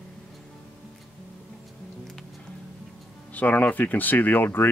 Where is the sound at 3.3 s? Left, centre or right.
Left.